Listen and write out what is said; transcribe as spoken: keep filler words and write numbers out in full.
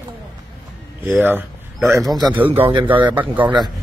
Yeah. Đâu em phóng sanh thử một con cho anh coi, bắt một con ra.